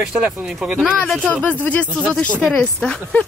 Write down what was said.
Weź telefon i powiadomienie No ale to bez 20 zł 400.